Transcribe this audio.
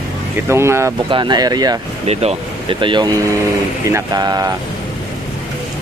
Itong Bukana area dito. Ito yung pinaka